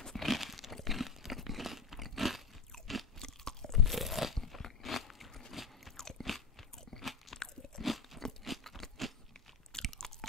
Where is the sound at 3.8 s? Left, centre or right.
Centre.